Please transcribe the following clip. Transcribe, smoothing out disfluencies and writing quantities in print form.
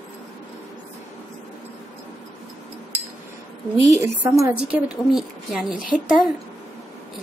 والثمرة دي كده بتقومي يعني الحتة.